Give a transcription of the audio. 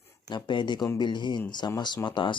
Na pwede kong bilhin sa mas mataas.